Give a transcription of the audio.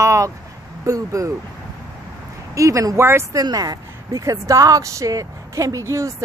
Boo-boo. Even worse than that, because dog shit can be used to